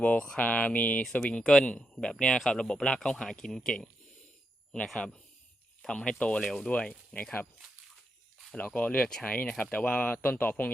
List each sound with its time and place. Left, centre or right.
0.0 s speech: left
1.2 s speech: centre
4.9 s speech: centre
8.5 s speech: left